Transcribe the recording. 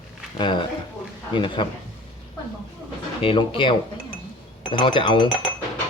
นี่นะครับ เทลงแก้ว แล้วเราจะเอา